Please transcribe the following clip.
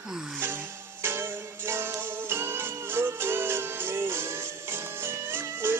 Come on. And don't look at me.